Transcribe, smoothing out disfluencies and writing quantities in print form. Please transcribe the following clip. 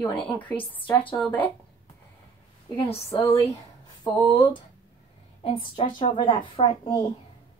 You want to increase the stretch a little bit. You're going to slowly fold and stretch over that front knee.